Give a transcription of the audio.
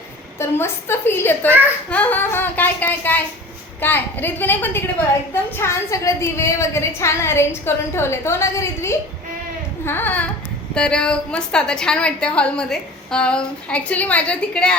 तर मस्त फील येतोय. हां हां हां काय काय काय काय रिद्वी नाही पण तिकडे बघा, एकदम छान सगळे दिवे वगैरे छान अरेंज करून ठेवलेत. हो ना ग रिद्वी? हां, तर मस्त आता छान वाटतंय हॉलमध्ये. ॲक्च्युली माझ्या तिकडे.